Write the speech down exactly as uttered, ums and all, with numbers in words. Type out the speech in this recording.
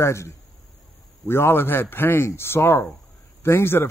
Tragedy. We all have had pain, sorrow, things that have